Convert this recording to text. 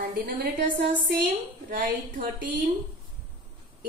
And denominators are same. Write 13.